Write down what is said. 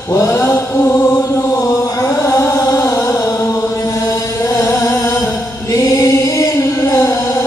وكونوا عوننا لله.